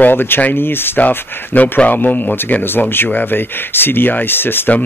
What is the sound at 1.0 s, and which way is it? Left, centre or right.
Speech, left.